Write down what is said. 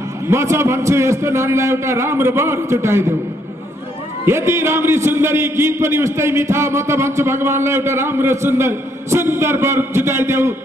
म चाहिँ भन्छु यस्तो नानीलाई एउटा राम्रो वर जुटाइदेऊ। यति राम्री सुन्दरी, गीत पनि उस्तै मिठा। म त भन्छु भगवानलाई एउटा राम्रो सुन्दर सुन्दर वर जुटाइदेऊ।